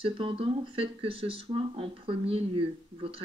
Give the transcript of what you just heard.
Cependant, faites que ce soit en premier lieu votre.